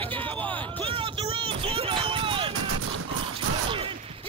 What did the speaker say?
I got one! Clear out the rooms one by one!